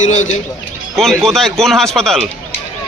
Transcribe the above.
কোথায়, কোন হাসপাতাল?